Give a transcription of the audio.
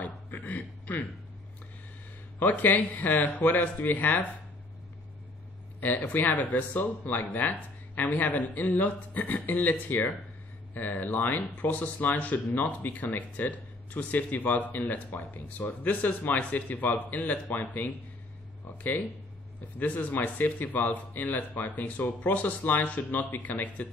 Okay, what else do we have? If we have a vessel like that and we have an inlet here, line, process line should not be connected to safety valve inlet piping. So if this is my safety valve inlet piping, okay, if this is my safety valve inlet piping, so process line should not be connected.